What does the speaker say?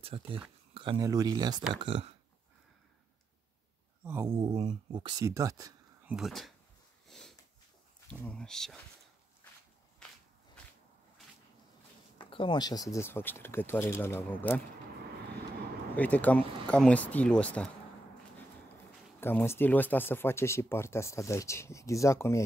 Canelurile astea că au oxidat, văd. Așa. Cam așa se desfac ștergătoarele la Logan. Uite, cam în stilul ăsta. Cam în stilul ăsta se face și partea asta de aici. Exact cum e.